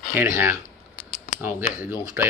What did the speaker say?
Anyhow, I don't guess it's gonna stay.